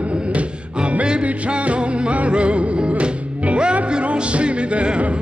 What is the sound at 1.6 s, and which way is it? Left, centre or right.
Music, right.